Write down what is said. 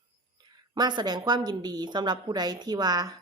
มาแสดงความยินดีสำหรับผู้ใดที่ว่า